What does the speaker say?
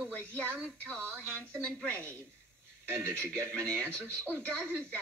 Who was young, tall, handsome, and brave. And did she get many answers? Oh, dozens.